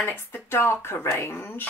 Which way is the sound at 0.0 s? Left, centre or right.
Left.